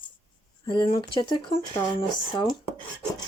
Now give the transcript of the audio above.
Ale no gdzie te kontrolne są?